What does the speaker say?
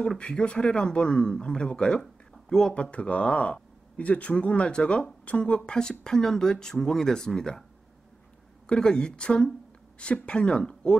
비교 사례를 한번 해볼까요? 요 아파트가 이제 준공 날짜가 1988년도에 준공이 됐습니다. 그러니까 2018년